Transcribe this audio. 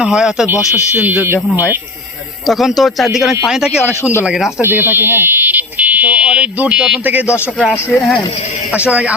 হয়, অর্থাৎ বর্ষার সিজন যখন হয় তখন তো চারদিকে অনেক পানি থাকে, অনেক সুন্দর লাগে, রাস্তার দিকে থাকে। হ্যাঁ, তো অনেক দূর দূরান্ত থেকে দর্শকরা আসে। হ্যাঁ, আসলে অনেক।